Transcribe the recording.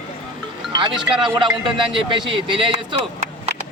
ఆవిష్కరణ కూడా ఉంటుందని చెప్పేసి తెలియజేస్తూ.